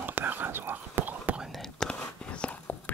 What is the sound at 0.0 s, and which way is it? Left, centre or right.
Whispering, right.